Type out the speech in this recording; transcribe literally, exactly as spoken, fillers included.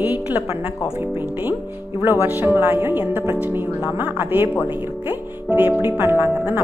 எயிட்டில் பண்ண coffee painting இவ்வளோ வருஷங்களாயும் எந்த பிரச்சனையும் இல்லாமல் அதே போல் இருக்குது. இதை எப்படி பண்ணலாங்கிறத நான்.